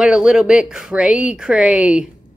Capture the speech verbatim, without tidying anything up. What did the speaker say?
Went a little bit cray cray.